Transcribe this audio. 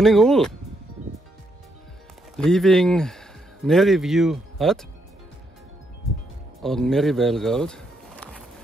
Morning all. Leaving Meriview Hut on Merivale Road.